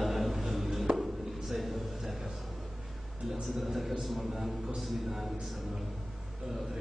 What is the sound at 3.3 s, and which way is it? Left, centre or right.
Speech, centre.